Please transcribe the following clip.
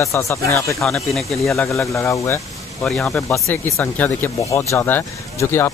साथ साथ में यहाँ पे खाने पीने के लिए अलग अलग लगा हुआ है। और यहाँ पे बसें की संख्या देखिए बहुत ज़्यादा है, जो कि आप।